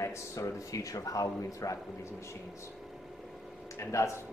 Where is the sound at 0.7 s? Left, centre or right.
Left.